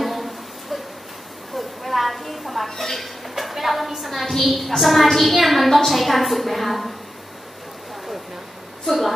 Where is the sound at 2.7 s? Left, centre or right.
Centre.